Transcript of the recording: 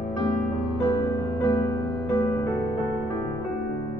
(no speech)